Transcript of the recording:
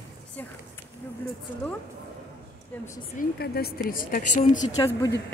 Всех люблю, целую. Всем счастливенько, до встречи. Так что он сейчас будет.